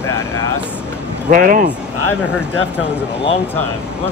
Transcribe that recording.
Badass. Right on. I haven't heard Deftones in a long time.